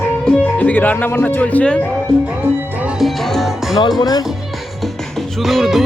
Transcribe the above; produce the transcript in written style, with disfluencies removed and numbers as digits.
এদিকে রান্না বান্না চলছে নলবনের সুদূর দূর।